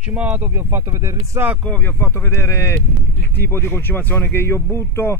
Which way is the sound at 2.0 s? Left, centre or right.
Left.